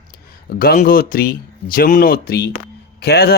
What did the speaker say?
Gangotri, Jamunotri,